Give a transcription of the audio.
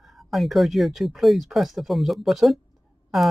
I encourage you to please press the thumbs up button.